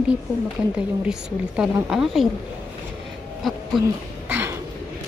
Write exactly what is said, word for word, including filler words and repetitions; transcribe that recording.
Hindi po maganda yung resulta ng aking pagpunta.